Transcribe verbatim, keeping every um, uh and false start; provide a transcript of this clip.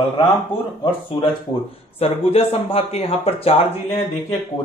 बलरामपुर और सूरजपुर। सरगुजा संभाग के यहाँ पर चार जिले हैं, देखिए।